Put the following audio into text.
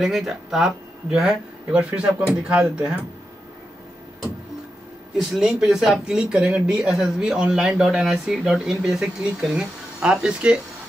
करेंगे तो आप जो है एक बार फिर से आपको हम दिखा देते हैं। इस लिंक पे जैसे आप क्लिक करेंगे dssbonline.nic.in पे जैसे क्लिक करेंगे आप इसके।